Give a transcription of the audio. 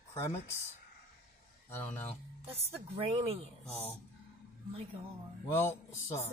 Cremix? I don't know. That's the Grammys. Oh. Oh my god. Well, sorry.